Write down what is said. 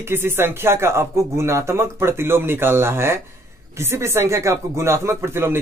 किसी संख्या का आपको गुणात्मक प्रतिलोम निकालना है, किसी भी संख्या का आपको गुणात्मक प्रतिलोम।